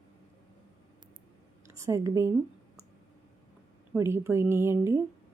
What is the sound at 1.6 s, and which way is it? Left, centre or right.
Speech, centre.